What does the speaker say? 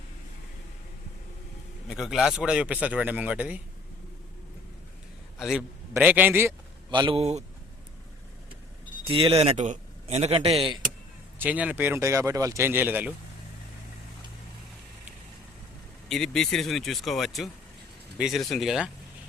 మీకు గ్లాస్ కూడా చూపిస్తా చూడండి ముంగటిది. అది బ్రేక్ అయింది, వాళ్ళు తీయలేదు అన్నట్టు. ఎందుకంటే చేంజ్ అనే పేరు ఉంటుంది కాబట్టి వాళ్ళు చేంజ్ చేయలేదు వాళ్ళు. ఇది బీ సిరీస్ ఉంది, చూసుకోవచ్చు. బీ సిరీస్ ఉంది కదా.